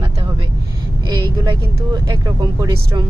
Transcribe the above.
বানাতে হবে। এইগুলা কিন্তু একরকম পরিশ্রম।